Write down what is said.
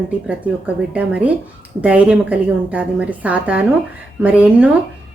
ప్రతి ఒక్క బిడ్డ మరి ధైర్యం కలిగి ఉంటుంది. మరి సాతాను మరి ఎన్నో